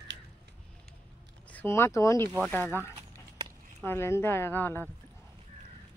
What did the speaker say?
சும்மா தோண்டி போட்டால் தான் அதுலேருந்து அழகாக வளருது.